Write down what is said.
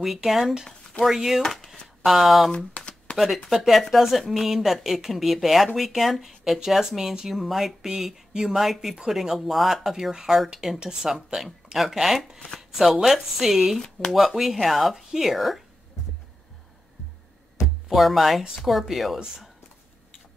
Weekend for you. But that doesn't mean that it can be a bad weekend. It just means you might be putting a lot of your heart into something. Okay? So let's see what we have here for my Scorpios.